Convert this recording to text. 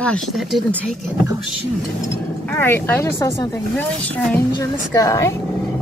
Gosh, that didn't take it. Oh, shoot. All right, I just saw something really strange in the sky.